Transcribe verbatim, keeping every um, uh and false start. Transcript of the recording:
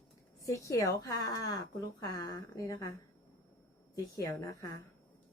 สีเขียวค่ะ คุณลูกค้านี่นะคะ สีเขียวนะคะ